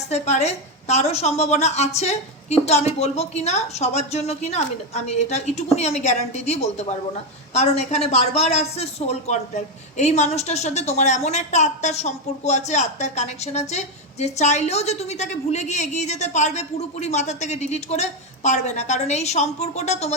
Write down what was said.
আসতে পারে, তারও সম্ভাবনা আছে, কিন্তু আমি বলবো কি না সবার জন্য কি না, আমি এটা এটুকুনি আমি গ্যারান্টি দিয়ে বলতে পারবো না। কারণ এখানে বারবার আসছে সোল কন্ট্যাক্ট। এই মানুষটার সাথে তোমার এমন একটা আত্মার সম্পর্ক আছে, আত্মার কানেকশন আছে, যে চাইলেও যে তুমি তাকে ভুলে গিয়ে এগিয়ে যেতে পারবে, পুরোপুরি মাথা থেকে ডিলিট করে পারবে না। কারণ এই সম্পর্কটা তোমার।